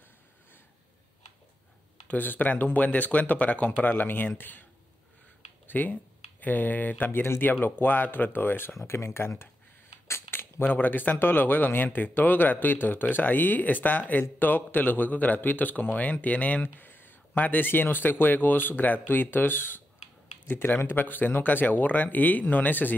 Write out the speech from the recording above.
Entonces esperando un buen descuento para comprarla, mi gente. ¿Sí? También el Diablo 4, todo eso, ¿no? Que me encanta. Bueno, por aquí están todos los juegos, mi gente. Todos gratuitos. Entonces ahí está el top de los juegos gratuitos. Como ven, tienen más de 100 ustedes juegos gratuitos. Literalmente para que ustedes nunca se aburran y no necesiten.